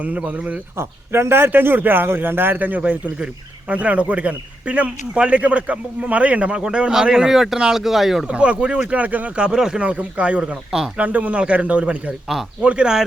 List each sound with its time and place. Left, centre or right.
0.3 s speech: right
0.8 s a man's voice: right; by 8.3 s centre
8.3 s a man's voice: right
9.4 s speech: centre
9.8 s a man's voice: right